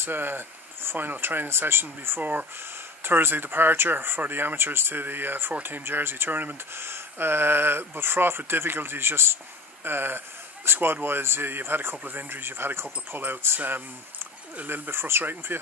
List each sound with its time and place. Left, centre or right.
0.0 s speech: right
14.7 s speech: right